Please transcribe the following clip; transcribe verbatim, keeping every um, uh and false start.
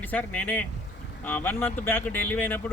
Sir. నేనే one month back Delhi పోయినప్పుడు.